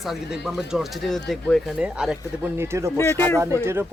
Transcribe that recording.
আজকে দেখবো আমরা জর্জেটের দেখবো এখানে, আর একটা দেখবো নেটের ওপর, সাদা নেটের ওপর।